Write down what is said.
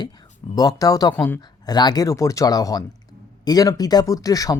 বক্তাও তখন রাগের উপর চড়াও হন। এ যেন পিতা পুত্রের।